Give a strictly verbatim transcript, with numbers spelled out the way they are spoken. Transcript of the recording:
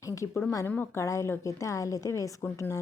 ఇంక ఇప్పుడు మనం ఒక కడాయిలోకి అయితే ఆయిల్ అయితే వేసుకుంటున్నాను.